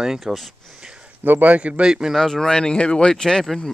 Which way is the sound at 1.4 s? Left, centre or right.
Right.